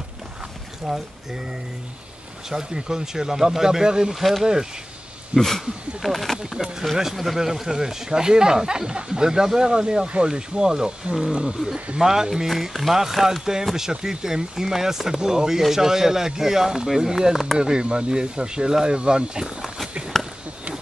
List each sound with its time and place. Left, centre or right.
0.9 s speech: centre
2.5 s speech: centre
4.1 s speech: centre
5.3 s speech: right
6.0 s speech: centre
17.6 s speech: right
20.1 s a sound: centre